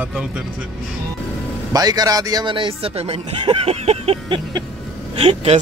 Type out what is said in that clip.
आता हूँ तेरे से। भाई करा दिया मैंने इससे पेमेंट। कैसे?